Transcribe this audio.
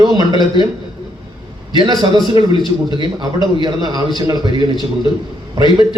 മണ്ഡലത്തിലും ജനസദസ്സുകൾ വിളിച്ചു കൂട്ടുകയും അവിടെ ഉയർന്ന ആവശ്യങ്ങൾ പരിഗണിച്ചുകൊണ്ട് പ്രൈവറ്റ്.